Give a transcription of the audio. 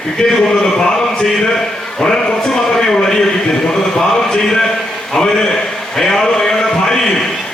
കിട്ടിയത് കൊണ്ടുവന്ന് പാകം ചെയ്ത്, വളരെ കുറച്ച് മാത്രമേ ഉള്ളൂ അരിയെ കിട്ടിയത്, കൊണ്ടുവന്ന് പാകം ചെയ്ത് അവര് അയാളും അയാളുടെ ഭാര്യയും.